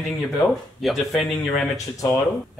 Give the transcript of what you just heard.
Your belt, you're defending your amateur title.